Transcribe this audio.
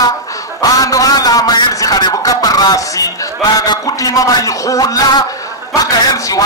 Bandu balama LC khale Bukabarasi, bakakutima bayikhula mpaka LC1.